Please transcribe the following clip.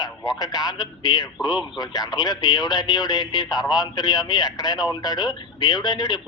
ఒక కాన్సెప్ట్ ఇప్పుడు జనరల్ గా దేవుడు అనేవాడు ఏంటి, సర్వాంతర్యామి, ఎక్కడైనా ఉంటాడు. దేవుడు అనేవాడు.